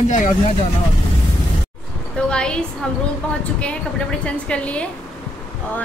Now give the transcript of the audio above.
तो गाइस हम रूम पहुंच चुके हैं, कपड़े वपड़े चेंज कर लिए और।